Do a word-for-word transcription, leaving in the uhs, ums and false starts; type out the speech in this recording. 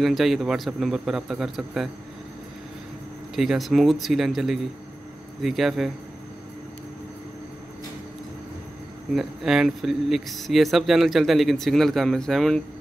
चाहिए तो WhatsApp number पर राब्ता कर सकता है। ठीक है, स्मूथ सी लाइन चलेगी। जी कैफ़े एंड फ्लिक्स, ये सब चैनल चलते हैं लेकिन सिग्नल कम है। सेवन।